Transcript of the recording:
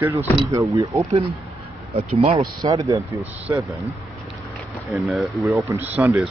Schedule things that we're open tomorrow, Saturday, until 7, and we're open Sunday.